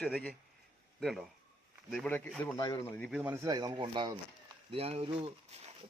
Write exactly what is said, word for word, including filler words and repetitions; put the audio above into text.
ഇതേക്ക് ഇത് കണ്ടോ, ഇത് ഇവിടെ ഇത് ഉണ്ടായി വരുന്നുണ്ട്. ഇനിയിപ്പോൾ ഇത് മനസ്സിലായി നമുക്ക് ഉണ്ടാകുന്നു. ഇത് ഞാനൊരു.